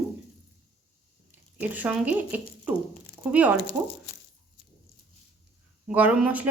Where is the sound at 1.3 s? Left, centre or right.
Centre.